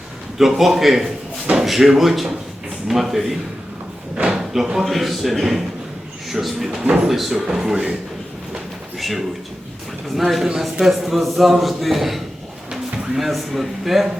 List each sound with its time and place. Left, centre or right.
0.3 s a man's voice: centre
4.2 s a sound: right
4.5 s speech: centre
4.9 s a man's voice: centre
6.7 s speech: right
7.1 s a man's voice: centre
7.4 s speech: centre
9.0 s a man's voice: centre